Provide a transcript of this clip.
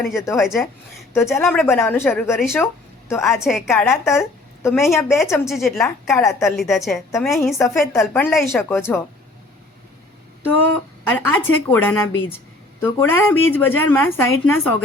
બની જતો હોય છે. તો ચાલો, આપણે બનાવવાનું શરૂ કરીશું. તો આ છે કાળા તલ. તો મેં અહીંયા 2 ચમચી જેટલા કાળા તલ લીધા છે. તમે અહીં સફેદ તલ પણ લઈ શકો છો. તો અને આ છે કોળાના બીજ. તો કોળાના બીજ બજારમાં 60ના 100.